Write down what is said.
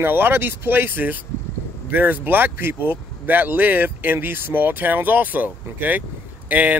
In a lot of these places, there's black people that live in these small towns also, okay? And